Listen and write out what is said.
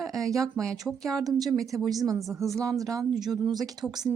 Yakmaya çok yardımcı, metabolizmanızı hızlandıran, vücudunuzdaki toksin